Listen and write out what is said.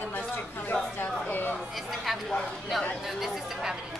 The mustard colored stuff is... It's the cavity. No, this is the cavity.